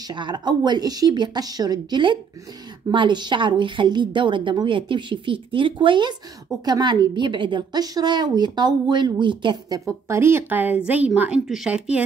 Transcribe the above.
الشعر. أول إشي بيقشر الجلد مال الشعر ويخليه الدورة الدموية تمشي فيه كتير كويس، وكمان بيبعد القشرة ويطول ويكثف بطريقة زي ما أنتم شايفيها.